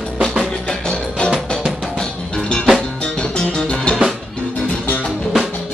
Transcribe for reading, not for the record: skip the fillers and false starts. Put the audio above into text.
Take it down.